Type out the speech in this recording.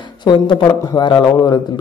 So இந்த படம் வேறு லெவல் ஒரு.